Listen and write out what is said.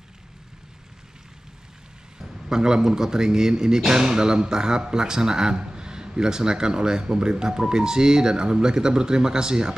Pangkalan Bun Kotawaringin ini kan dalam tahap pelaksanaan, dilaksanakan oleh pemerintah provinsi, dan alhamdulillah kita berterima kasih.